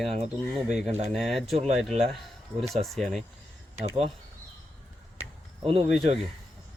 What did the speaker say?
അങ്ങനത്തെ ഒന്നും ഉപയോഗിക്കണ്ട. നാച്ചുറലായിട്ടുള്ള ഒരു സസ്യമാണ്. അപ്പോൾ ഒന്ന് ഉപയോഗിച്ച് നോക്കി.